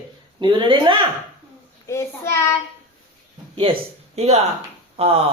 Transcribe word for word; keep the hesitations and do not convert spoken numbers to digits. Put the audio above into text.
ನೀವು ರೆಡಿನಾ? Yes sir. S. ಈಗ. ಆ,